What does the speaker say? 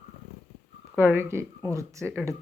കഴുകി മുറിച്ച് എടുത്ത്.